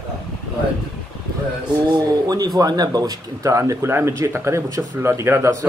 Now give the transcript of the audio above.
Au niveau عنابه، واش انت عندك كل عام تجي تقريبا وتشوف la dégradation؟